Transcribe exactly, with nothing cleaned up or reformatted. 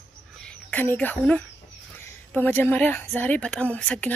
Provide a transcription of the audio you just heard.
ከኔ ጋር ሆኖ። በመጀመሪያ ዛሬ በጣም አመሰግናለሁ።